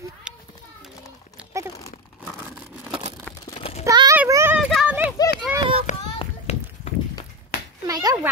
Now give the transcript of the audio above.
Bye, Rose. I'll miss you too. Am I go?